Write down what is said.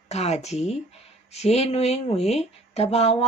ကကြီး ရေနွေးငွေ့သဘာဝ။